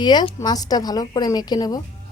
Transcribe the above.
দিয়ে মাছটা ভালো করে মেখে নেব।